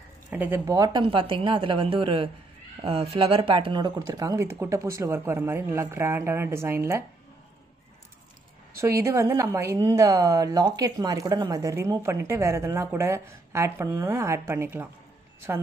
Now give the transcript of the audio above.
And இது bottom பார்த்தீங்கன்னா அதில் வந்து ஒரு ஃப்ளவர் பேட்டர்னோட கொடுத்துருக்காங்க வித் குட்டப்பூசில் ஒர்க் வர மாதிரி நல்லா கிராண்டான டிசைனில். ஸோ இது வந்து நம்ம இந்த லாக்கெட் மாதிரி கூட நம்ம இதை ரிமூவ் பண்ணிவிட்டு வேறு எதெல்லாம் கூட ஆட் பண்ணணும்னா ஆட் பண்ணிக்கலாம். ஸோ அந்த